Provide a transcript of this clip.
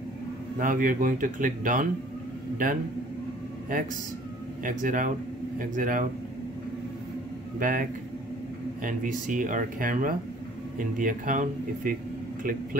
Now we are going to click done, done, X, exit out, exit out, back, and we see our camera in the account. If we click play.